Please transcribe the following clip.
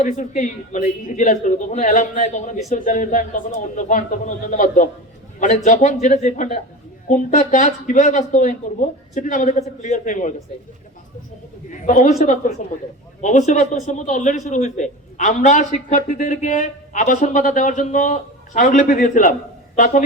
রিসোর্সকে মানে ইউটিলাইজ করবো, কখনো অ্যালামনাই, কখনো বিশ্ববিদ্যালয়ের ফান্ড, কখনো অন্য ফান্ড, কখনো অন্যান্য মাধ্যম। মানে যখন যেটা যে ফান্ড, কোনটা কাজ কিভাবে বাস্তবায়ন করব, সেটা আমাদের কাছে ক্লিয়ার ফ্রেমওয়ার্ক আছে। অবশ্যই বাস্তবসম্মত, অবশ্যই বাস্তবসম্মত। অলরেডি শুরু হয়েছে। আমরা শিক্ষার্থীদেরকে আবাসন ভাতা দেওয়ার জন্য স্মারকলিপি দিয়েছিলাম প্রাথমিক।